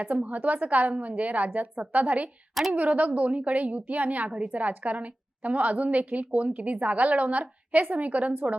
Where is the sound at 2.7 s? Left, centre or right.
Right.